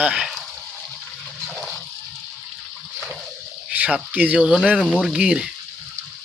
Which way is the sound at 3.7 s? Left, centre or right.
Right.